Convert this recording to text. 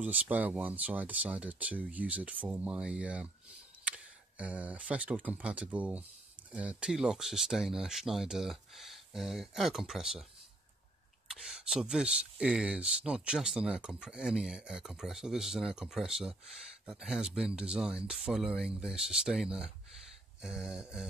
Was a spare one, so I decided to use it for my Festool compatible T-Lock Systainer Schneider air compressor. So this is not just an any air compressor, this is an air compressor that has been designed following the Systainer.